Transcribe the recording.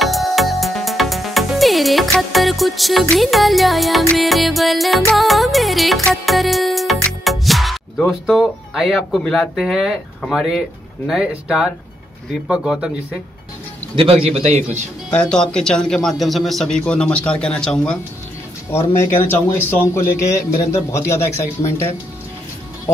मेरे खातर कुछ भी ना लाया मेरे बलमा मेरे खातर। दोस्तों आइए आपको मिलाते हैं हमारे नए स्टार दीपक गौतम जी से। दीपक जी बताइए कुछ। पहले तो आपके चैनल के माध्यम से मैं सभी को नमस्कार कहना चाहूँगा और मैं कहना चाहूँगा इस सॉन्ग को लेके मेरे अंदर बहुत ज़्यादा एक्साइटमेंट है।